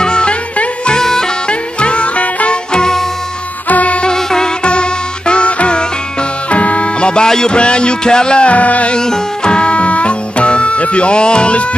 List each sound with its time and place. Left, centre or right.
0.0 s music: left
0.9 s music: centre
1.5 s music: left
2.7 s music: left
3.6 s music: left
4.1 s music: left
4.6 s music: left
6.5 s music: left
7.2 s a man's voice: left
7.5 s music: left
8.5 s music: left
8.9 s music: left
9.5 s music: left